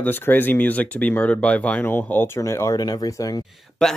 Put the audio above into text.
This crazy music to be murdered by vinyl, alternate art and everything. But